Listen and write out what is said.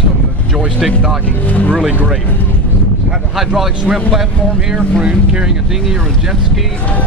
On the joystick docking, really great. I have a hydraulic swim platform here for carrying a dinghy or a jet ski.